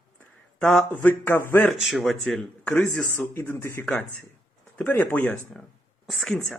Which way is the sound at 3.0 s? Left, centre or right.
Left.